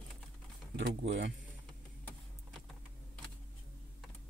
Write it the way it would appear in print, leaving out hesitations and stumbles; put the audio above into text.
Другое.